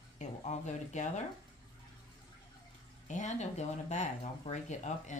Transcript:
It will all go together and it'll go in a bag. I'll break it up.